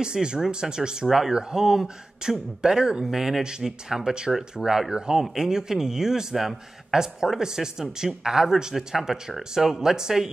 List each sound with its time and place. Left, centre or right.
0.0 s speech: right
1.0 s a man's voice: centre
4.3 s speech: centre
4.6 s a man's voice: centre